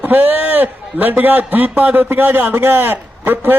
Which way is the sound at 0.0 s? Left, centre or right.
Right.